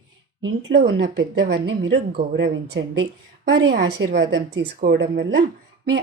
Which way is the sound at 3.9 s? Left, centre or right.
Right.